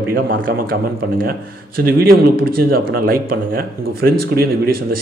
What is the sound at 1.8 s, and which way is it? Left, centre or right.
Speech, right.